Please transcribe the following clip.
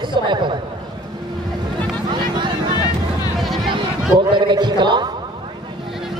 समय पर गोल करने की कला।